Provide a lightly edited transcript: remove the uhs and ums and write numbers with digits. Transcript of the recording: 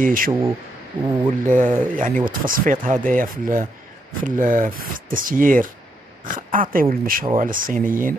يعني والتفصفيط هذايا في التسيير. اعطيو المشروع للصينيين.